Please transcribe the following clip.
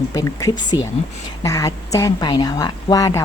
เป็นคลิปเสียงนะคะ แจ้งไปนะคะว่าดาว